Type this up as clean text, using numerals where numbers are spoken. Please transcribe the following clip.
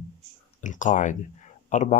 القاعدة 4.